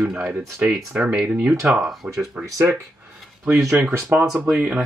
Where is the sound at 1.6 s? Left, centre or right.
Right.